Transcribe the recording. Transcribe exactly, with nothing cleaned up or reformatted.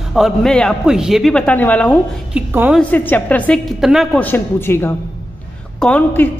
और मैं आपको ये भी बताने वाला हूं कि कौन से चैप्टर से कितना क्वेश्चन पूछेगा, कौन।